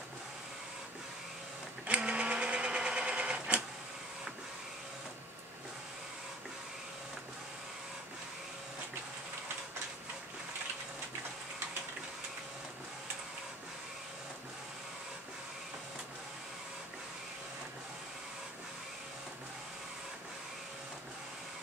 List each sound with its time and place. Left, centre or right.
1.9 s sewing machine: right